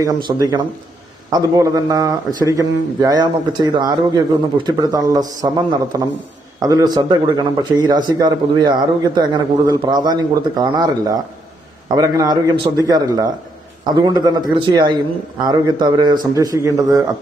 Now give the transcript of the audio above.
ശ്രദ്ധിക്കണം. അതുപോലെ തന്നെ ശരിക്കും വ്യായാമമൊക്കെ ചെയ്ത് ആരോഗ്യമൊക്കെ ഒന്ന് പുഷ്ടിപ്പെടുത്താനുള്ള ശ്രമം നടത്തണം. അതിൽ ശ്രദ്ധ കൊടുക്കണം. പക്ഷേ ഈ രാശിക്കാർ പൊതുവെ ആരോഗ്യത്തെ അങ്ങനെ കൂടുതൽ പ്രാധാന്യം കൊടുത്ത് കാണാറില്ല. അവരങ്ങനെ ആരോഗ്യം ശ്രദ്ധിക്കാറില്ല. അതുകൊണ്ട് തന്നെ തീർച്ചയായും ആരോഗ്യത്തെ അവർ സംരക്ഷിക്കേണ്ടത്.